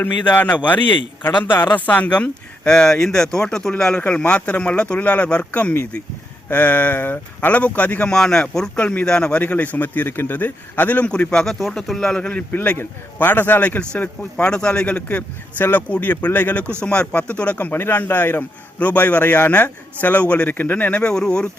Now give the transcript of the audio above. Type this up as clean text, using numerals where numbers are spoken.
மீதான வரியை கடந்த அரசாங்கம் இந்த தோட்ட தொழிலாளர்கள் மாத்திரமல்ல, தொழிலாளர் வர்க்கம் மீது அளவுக்கு அதிகமான பொருட்கள் மீதான வரிகளை சுமத்தி இருக்கின்றது. அதிலும் குறிப்பாக தோட்ட தொழிலாளர்களின் பிள்ளைகள் பாடசாலைகளுக்கு செல்லக்கூடிய பிள்ளைகளுக்கு சுமார் 10 தொடக்கம் 12,000 ரூபாய் வரையான செலவுகள் இருக்கின்றன. எனவே ஒரு